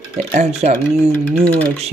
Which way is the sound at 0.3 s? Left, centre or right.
Right.